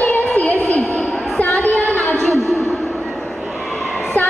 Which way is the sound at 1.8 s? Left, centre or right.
Left.